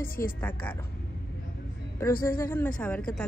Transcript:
Sí está caro. Pero ustedes déjenme saber qué tal.